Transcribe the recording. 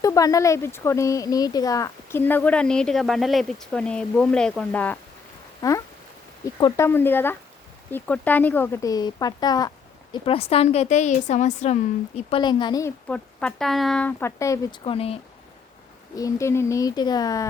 బండలు వేయించుకొని నీట్గా, కింద కూడా నీట్గా బండలు వేయించుకొని భూమి లేకుండా. ఈ కొట్టం ఉంది కదా, ఈ కొట్టానికి ఒకటి పట్ట. ఈ ప్రస్తుతానికైతే ఈ సంవత్సరం ఇప్పలేం కానీ పట్ట వేయించుకొని ఇంటిని నీట్గా.